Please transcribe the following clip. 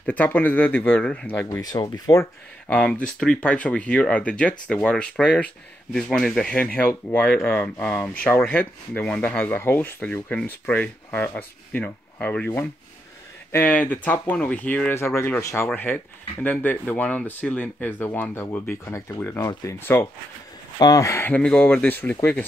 The top one is the diverter, like we saw before. These three pipes over here are the jets, the water sprayers. This one is the handheld wire shower head, the one that has a hose that you can spray as you know, however you want. And the top one over here is a regular shower head, and then the one on the ceiling is the one that will be connected with another thing. So let me go over this really quick.